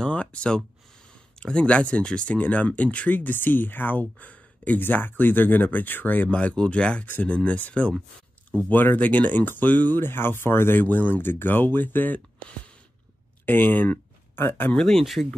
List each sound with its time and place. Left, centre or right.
0.0 s speech: left
4.8 s speech: left
6.2 s speech: left
9.9 s speech: left
13.5 s speech: left
14.8 s speech: centre